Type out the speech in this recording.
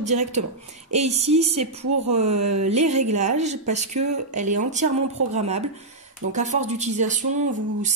Directement. Et ici, c'est pour les réglages parce que elle est entièrement programmable. Donc à force d'utilisation, vous